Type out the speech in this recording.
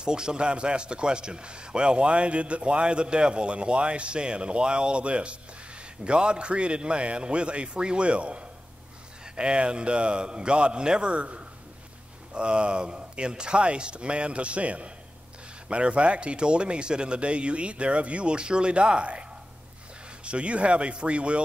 Folks sometimes ask the question, well, why the devil and why sin and why all of this? God created man with a free will. And God never enticed man to sin. Matter of fact, he told him, he said, in the day you eat thereof, you will surely die. So you have a free will.